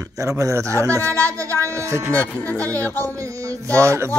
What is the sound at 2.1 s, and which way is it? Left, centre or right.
Speech, centre.